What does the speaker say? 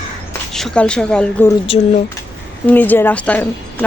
সকাল সকাল গরুর জন্য নিজে নাস্তা।